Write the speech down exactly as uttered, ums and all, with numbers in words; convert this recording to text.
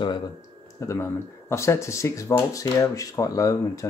At the moment. I've set to six volts here, which is quite low. I'm going to turn